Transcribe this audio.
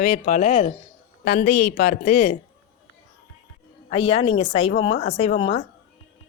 வரவேற்பாளர் தந்தையை பார்த்து, ஐயா, நீங்கள் சைவமா அசைவமா?